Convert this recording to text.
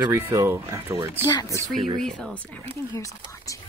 A refill afterwards. Yeah, it's free refills. And everything here's a lot cheaper.